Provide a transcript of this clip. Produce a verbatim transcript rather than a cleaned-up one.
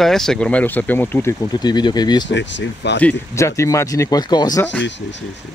S, che ormai lo sappiamo tutti con tutti i video che hai visto. Sì, sì, infatti. Ti, già ti immagini qualcosa. Sì, sì, sì, sì.